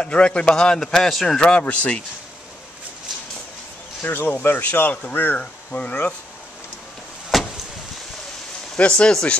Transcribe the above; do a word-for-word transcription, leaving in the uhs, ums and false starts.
Directly behind the passenger and driver's seat. Here's a little better shot at the rear moonroof. This is the